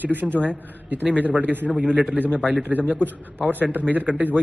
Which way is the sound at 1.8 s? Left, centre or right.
Right.